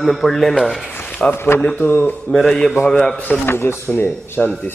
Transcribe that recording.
में पढ़ लेना। आप पहले तो मेरा ये भाव है, आप सब मुझे सुने शांति।